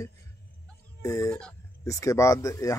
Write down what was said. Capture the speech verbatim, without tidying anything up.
ए, इसके बाद यहाँ।